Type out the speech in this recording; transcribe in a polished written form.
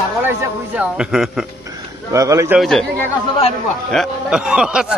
ভাগৰ লাগিছে, শুইছে আৰু। ভাগৰ লাগিছে, শুইছে। হে?